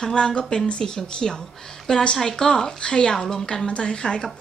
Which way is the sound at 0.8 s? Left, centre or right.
Centre.